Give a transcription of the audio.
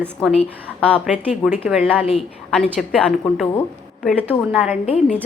తెలుసుకొని ప్రతి గుడికి వెళ్ళాలి అని చెప్పి అనుకుంటూ వెళుతూ ఉన్నారండి.